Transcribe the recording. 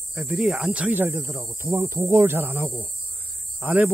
애들이 안착이 잘 되더라고. 도골 잘 안 하고. 안 해보.